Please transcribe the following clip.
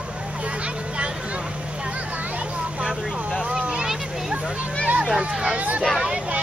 Fantastic.